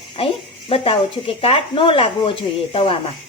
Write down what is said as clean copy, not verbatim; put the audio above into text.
અહીં બતાવું છું કે કાટ ન લાગવો જોઈએ તવામાં.